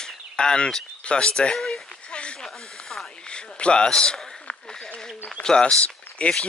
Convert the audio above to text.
And plus, if